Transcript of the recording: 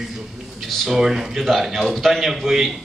Чи солідарні. Але питання в